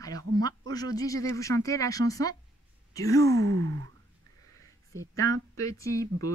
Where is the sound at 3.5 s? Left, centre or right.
Right.